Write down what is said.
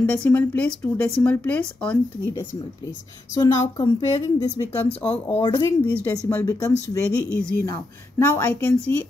Decimal place, 2 decimal place, on 3 decimal place. So now comparing this becomes, or ordering these decimal becomes very easy now. Now I can see